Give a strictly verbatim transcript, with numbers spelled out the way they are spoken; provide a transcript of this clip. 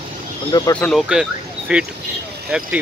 Hundred percent okay, fit, active.